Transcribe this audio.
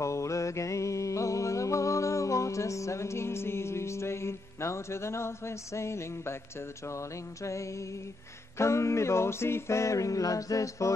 Again. Over the wall of water, 17 seas we've strayed. Now to the north we're sailing, back to the trawling trade. Come, ye bold seafaring lads, there's